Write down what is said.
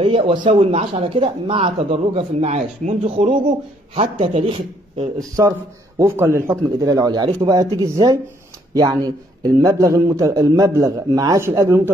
واساوي المعاش على كده مع تدرجها في المعاش منذ خروجه حتى تاريخ الصرف وفقا للحكم الإداري العليا. عرفتوا بقى تيجي إزاي؟ يعني المبلغ معاش الأجر.